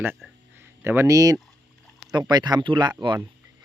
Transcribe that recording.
แล้วแต่วันนี้ ต้องไปทำธุระก่อน